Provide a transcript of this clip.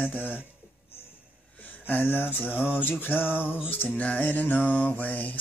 I love to hold you close tonight and always.